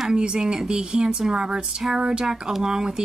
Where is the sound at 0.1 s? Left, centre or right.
Centre.